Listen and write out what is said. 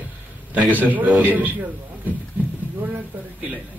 Thank you sir. 7ನೇ ತಾರೀಕು. ಇಲ್ಲ ಇಲ್ಲ.